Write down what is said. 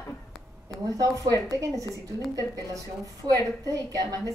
Es un Estado fuerte que necesita una interpelación fuerte y que además